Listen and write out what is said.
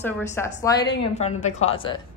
Also recessed lighting in front of the closet.